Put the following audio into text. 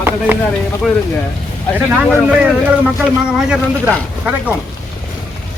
மக்கள் இருந்தானே, மக்கள் இருங்க. நாங்கள் எங்களுக்கு மக்கள் மாஜர் வந்துக்கிறாங்க, கதைக்கணும்.